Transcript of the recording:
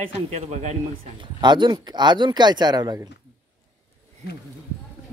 काय सांगतात बघा आणि मग सांगा. अजून अजून काय चारावं लागेल?